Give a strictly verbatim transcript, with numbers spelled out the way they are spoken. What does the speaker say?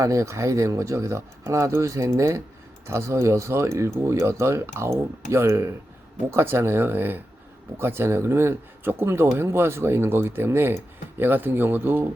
안에 가야 되는 거죠. 그래서 하나, 둘, 셋, 넷, 다섯, 여섯, 일곱, 여덟, 아홉, 열. 못 갔잖아요. 예. 못 갔잖아요. 그러면 조금 더 횡보할 수가 있는 거기 때문에 얘 같은 경우도.